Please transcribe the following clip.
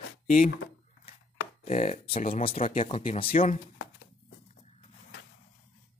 Y se los muestro aquí a continuación.